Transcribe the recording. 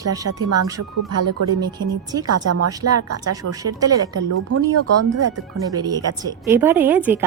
মশলার সাথে মাংস খুব ভালো করে মেখে নিচ্ছি। কাঁচা মশলা আর কাঁচা সর্ষের তেলের একটা লোভনীয় গন্ধ এতক্ষণে বেরিয়ে গেছে। এবারে যে